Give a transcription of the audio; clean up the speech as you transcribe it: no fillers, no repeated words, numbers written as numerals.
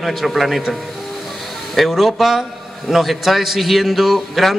Nuestro planeta. Europa nos está exigiendo grandes.